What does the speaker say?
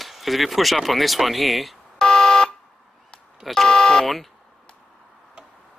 Because if you push up on this one here, that's your horn.